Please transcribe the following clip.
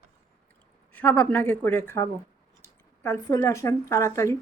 সব আপনাকে করে খাবো। তাহলে চলে আসেন তাড়াতাড়ি।